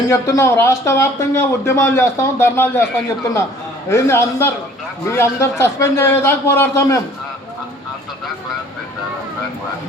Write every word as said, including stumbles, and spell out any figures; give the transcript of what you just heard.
చెప్తున్నాం, రాష్ట్ర వ్యాప్తంగా ఉద్యమాలు చేస్తాం, ధర్నాలు చేస్తాం చెప్తున్నా. ఏంది అందరు మీ అందరు సస్పెండ్ అయ్యేదాకా పోరాడతాం మేము. అంత దాకా రాదు సార్, అంత దాకా రాదు.